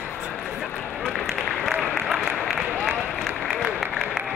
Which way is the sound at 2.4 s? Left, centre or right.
Centre.